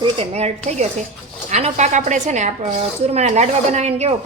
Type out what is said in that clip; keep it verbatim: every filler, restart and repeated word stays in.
રીતે મેલ્ટ થઈ ગયો છે. આનો પાક આપણે છે ને ચૂરમાના લાડવા બનાવીને કેવો.